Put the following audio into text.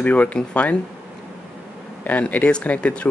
To be working fine, and it is connected through.